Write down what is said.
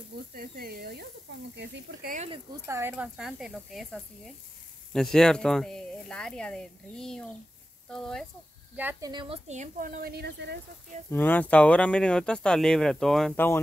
Les gusta ese video, yo supongo que sí, porque a ellos les gusta ver bastante lo que es así, ¿eh? Es cierto. El área del río, todo eso. Ya tenemos tiempo de no venir a hacer eso, tías. No, hasta ahora, miren, ahorita está libre todo, está bonito.